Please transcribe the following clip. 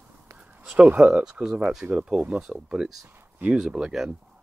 Still hurts because I've actually got a pulled muscle, but it's usable again.